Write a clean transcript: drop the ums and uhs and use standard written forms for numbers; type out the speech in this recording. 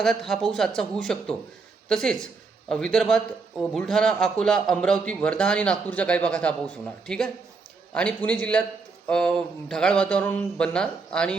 भागात हा पाऊस आजचा होऊ शकतो. तसेच विदर्भात बुलढाणा, अकोला, अमरावती, वर्धा आणि नागपूरच्या काही भागात हा पाऊस होणार. ठीक आहे. आणि पुणे जिल्ह्यात ढगाळ वातावरण बनणार आणि.